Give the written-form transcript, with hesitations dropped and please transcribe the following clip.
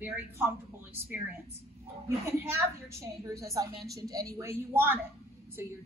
Very comfortable experience. You can have your chambers, as I mentioned, any way you want it. So your